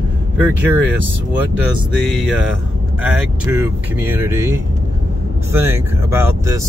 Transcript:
Very curious, what does the AgTube community think about this